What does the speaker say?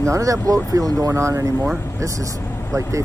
None of that bloat feeling going on anymore. This is like day